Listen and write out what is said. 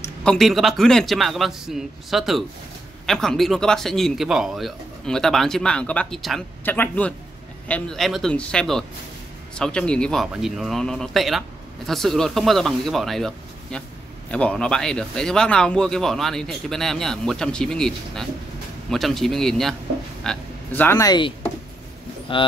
Không tin các bác cứ lên trên mạng các bác search thử. Em khẳng định luôn các bác sẽ nhìn cái vỏ người ta bán trên mạng các bác cái chán chát rách luôn. Em đã từng xem rồi. 600.000 cái vỏ và nhìn nó tệ lắm. Thật sự luôn, không bao giờ bằng cái vỏ này được nhá. Cái vỏ nó bãi được. Đấy thì bác nào mua cái vỏ loa này liên hệ cho bên em nhá, 190.000 đấy. 190.000 nhá. Đấy. Giá này.